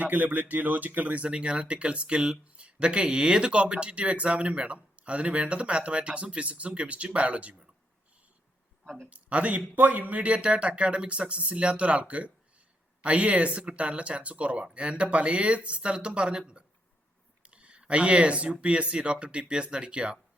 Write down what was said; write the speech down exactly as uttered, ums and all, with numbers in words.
Ability, logical reasoning, analytical skill, ഇതൊക്കെ ഏത് competitive എക്സാമിനും വേണം. അതിന് വേണ്ടത് മാത്തമാറ്റിക്സും ഫിസിക്സും കെമിസ്ട്രിയും ബയോളജിയും വേണം. അതെ. അത് ഇപ്പോ ഇമ്മീഡിയറ്റ് ആയിട്ട് അക്കാഡമിക് സക്സസ് ഇല്ലാത്ത ഒരാൾക്ക് I A S കിട്ടാനുള്ള ചാൻസ് കുറവാണ്. ഞാൻ എന്റെ പല സ്ഥലത്തും പറഞ്ഞിട്ടുണ്ട്. I A S, U P S C, doctor T P S നടിക്കുക.